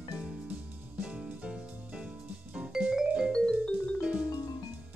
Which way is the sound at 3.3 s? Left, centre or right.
Centre.